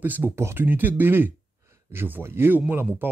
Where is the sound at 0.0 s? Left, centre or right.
Right.